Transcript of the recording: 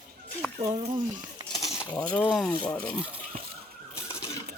গরম গরম গরম।